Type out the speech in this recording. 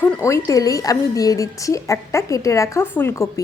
এখন ওই তেলেই আমি দিয়ে দিচ্ছি একটা কেটে রাখা ফুলকপি।